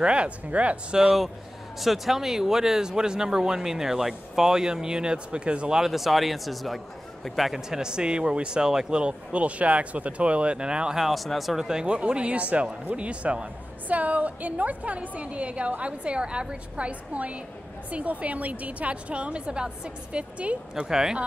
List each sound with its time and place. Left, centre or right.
0.0 s a woman's voice: right
0.9 s speech: centre
1.8 s speech: centre; by 5.8 s right
5.8 s a woman's voice: centre
11.0 s speech: centre
11.8 s a woman's voice: right
20.8 s speech: centre